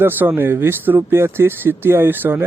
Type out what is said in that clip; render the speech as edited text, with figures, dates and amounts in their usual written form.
1520 રૂપિયાથી 2700.